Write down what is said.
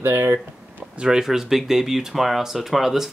There. He's ready for his big debut tomorrow. So tomorrow this